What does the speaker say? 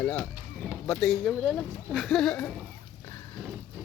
Ala, batiin kami na lang.